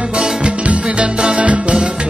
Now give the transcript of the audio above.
Muy dentro del corazón.